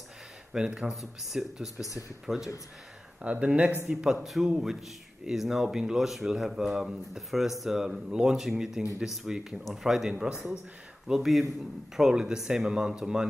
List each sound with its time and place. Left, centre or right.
0.5 s speech: centre
3.2 s speech: right
3.9 s speech: centre